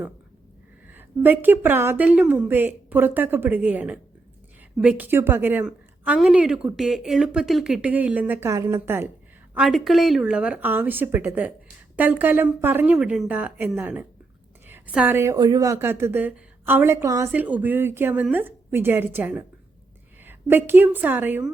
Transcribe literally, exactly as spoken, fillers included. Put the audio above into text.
Becky പ്രാതലിനു മുമ്പേ പുറത്താക്കപ്പെടുകയാണ്. ബെക്കിക്കു പകരം അങ്ങനെയൊരു കുട്ടിയെ എളുപ്പത്തിൽ കിട്ടുകയില്ലെന്ന കാരണത്താൽ അടുക്കളയിലുള്ളവർ ആവശ്യപ്പെട്ടത് തൽക്കാലം പറഞ്ഞു വിടണ്ട എന്നാണ്. സാറയെ ഒഴിവാക്കാത്തത് അവളെ ക്ലാസ്സിൽ ഉപയോഗിക്കാമെന്ന് വിചാരിച്ചാണ്. ബെക്കിയും സാറയും.